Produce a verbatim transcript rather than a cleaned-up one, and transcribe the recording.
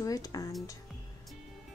It and.